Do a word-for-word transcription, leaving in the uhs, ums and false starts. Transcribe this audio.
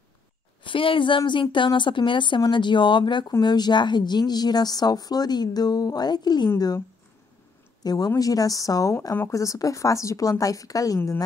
Finalizamos então nossa primeira semana de obra com meu jardim de girassol florido. Olha que lindo! Eu amo girassol, é uma coisa super fácil de plantar e fica lindo, né?